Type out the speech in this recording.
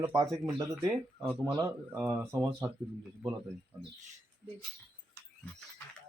5 एक मिनिटाचं ते तुम्हाला संवाद साधतील तुमच्याशी. बोला ताई.